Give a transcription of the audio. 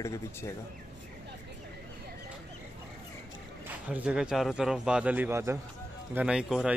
के पीछे हैगा। हर जगह चारों तरफ बादल ही बादल, घना ही कोहरा।